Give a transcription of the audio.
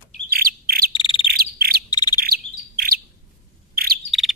(no speech)